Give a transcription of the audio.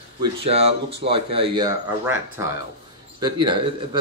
Which looks like a rat tail. But, you know,